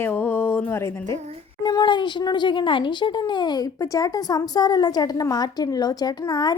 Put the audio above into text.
ഓ എന്ന് പറയുന്നുണ്ട്. പിന്നെ മോൾ അനീഷേട്ടനോട് ചോദിക്കണ്ട, അനീഷേട്ടന് ഇപ്പം ചേട്ടൻ സംസാരമല്ല ചേട്ടന്റെ മാറ്റിയല്ലോ, ചേട്ടൻ ആരും.